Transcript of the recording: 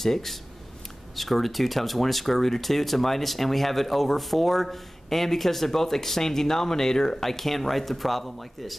6. Square root of 2 times 1 is square root of 2. It's a minus, and we have it over 4. And because they're both the same denominator, I can write the problem like this.